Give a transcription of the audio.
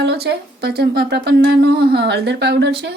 છે, પછી પ્રપન્નાનો હળદર પાવડર છે.